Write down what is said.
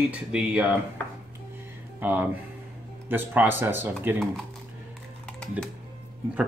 This process of getting the